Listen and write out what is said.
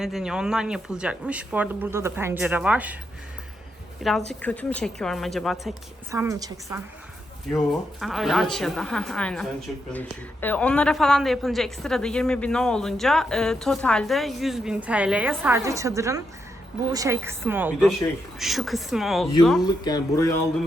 Ne deniyor? Ondan yapılacakmış. Bu arada burada da pencere var. Birazcık kötü mü çekiyorum acaba? Tek sen mi çeksen? Yo. Ha, öyle aç ya da. Ha, aynen. Sen çek, ben açayım. Onlara falan da yapınca ekstra da 20 bin o olunca totalde 100 bin TL'ye sadece çadırın bu şey kısmı oldu. Bir de şey Şu kısmı oldu. Yıllık yani burayı aldığınız.